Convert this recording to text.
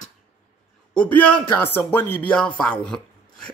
Obiara nka asɛm bɔne biara mfa wo ho.